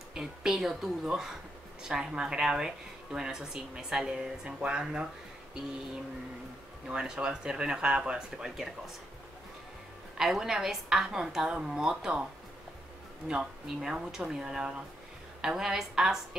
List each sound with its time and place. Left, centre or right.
0.1 s speech: centre
6.9 s speech: centre
10.1 s speech: centre
13.3 s speech: centre